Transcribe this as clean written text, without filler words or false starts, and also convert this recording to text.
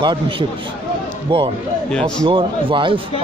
Guardianship bond of your wife.